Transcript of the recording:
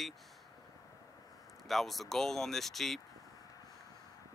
That was the goal on this Jeep.